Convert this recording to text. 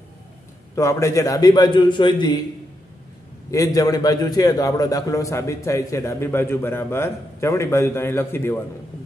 તો આપણે જે ડાબી બાજુ શોધી એ જ જમણી બાજુ છે, તો આપણો દાખલો સાબિત થાય છે. ડાબી બાજુ બરાબર જમણી બાજુ, તો અહીં લખી દેવાનું.